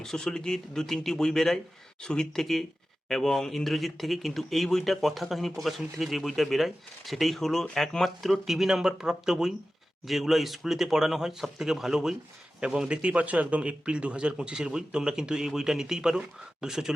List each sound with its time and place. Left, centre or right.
0.0 s a man's voice: centre